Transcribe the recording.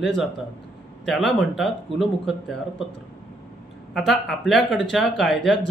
जातात, त्याला म्हणतात कुलमुखत्यार पत्र. आता आपल्याकडच्या कायद्यात.